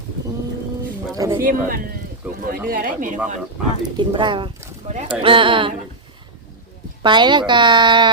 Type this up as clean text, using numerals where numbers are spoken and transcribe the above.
อืมก็เลย ชิมมัน เรือได้ไหมทุกคน กินบ่ได้วะ บ่ได้ เออ ไปแล้วก็